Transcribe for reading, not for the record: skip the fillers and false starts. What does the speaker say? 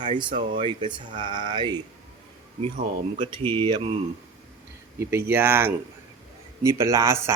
ซอยกระชาย มีหอมกระเทียม มีปลาย่าง นี่ปลาร้า